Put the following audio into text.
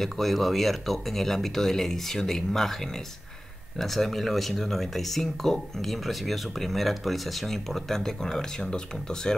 De código abierto en el ámbito de la edición de imágenes. Lanzada en 1995, GIMP recibió su primera actualización importante con la versión 2.0.